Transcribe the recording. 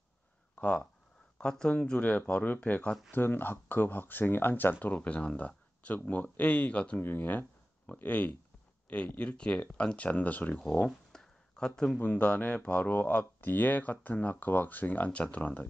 가, 같은 줄에 바로 옆에 같은 학급 학생이 앉지 않도록 배정한다. 즉 뭐 A 같은 경우에 뭐 A, A 이렇게 앉지 않는다 소리고, 같은 분단에 바로 앞뒤에 같은 학급 학생이 앉지 않도록 한다.